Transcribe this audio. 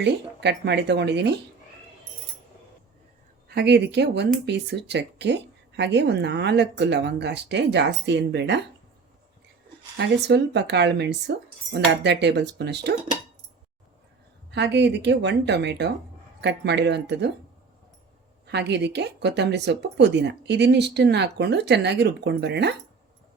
Cut ಮಾಡಿ ತೊಗೊಂಡಿದ್ದೀನಿ. ಹಾಗೆ ಇದಕ್ಕೆ ಒಂದು ಪೀಸು ಚಕ್ಕೆ, ಹಾಗೆ ಒಂದು 4 ಲವಂಗ ಅಷ್ಟೇ, ಜಾಸ್ತಿ ಏನು ಬೇಡ. ಹಾಗೆ ಸ್ವಲ್ಪ ಕಾಳು ಮೆಣಸು ಒಂದು ಅರ್ಧ ಟೇಬಲ್ ಸ್ಪೂನಷ್ಟು. ಹಾಗೆ ಇದಕ್ಕೆ ಒಂದು ಟೊಮೆಟೊ ಕಟ್ ಮಾಡಿರುವಂಥದ್ದು. ಹಾಗೆ ಇದಕ್ಕೆ ಕೊತ್ತಂಬರಿ ಸೊಪ್ಪು, ಪುದೀನ, ಇದನ್ನಿಷ್ಟನ್ನು ಹಾಕ್ಕೊಂಡು ಚೆನ್ನಾಗಿ ರುಬ್ಕೊಂಡು ಬರೋಣ.